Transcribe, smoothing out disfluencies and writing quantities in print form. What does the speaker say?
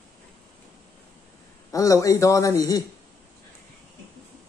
An lo ei dawn a nih hi.